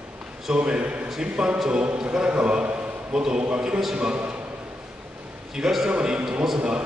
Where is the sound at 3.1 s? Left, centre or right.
Centre.